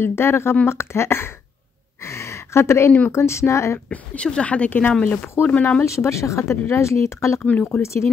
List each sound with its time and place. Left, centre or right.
0.0 s speech: left
2.0 s a sound: left
3.1 s speech: left
3.9 s speech: centre
5.9 s speech: left